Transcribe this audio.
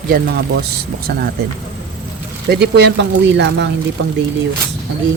Diyan mga boss, buksan natin. Pwede po yan pang uwi lamang, hindi pang daily use.